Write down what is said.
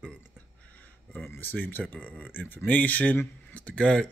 The same type of information. The guy.